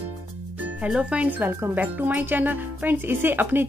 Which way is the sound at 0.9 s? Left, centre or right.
Right.